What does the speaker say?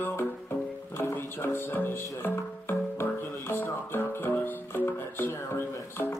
Look at me trying to sing this shit. Merkules, Stomp Down Killers, Ed Sheeran remix.